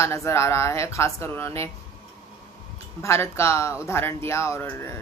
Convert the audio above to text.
नजर आ रहा है। खासकर उन्होंने भारत का उदाहरण दिया और।